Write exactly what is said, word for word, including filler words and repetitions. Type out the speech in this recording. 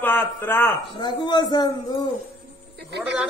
పాత్ర రఘువసందు.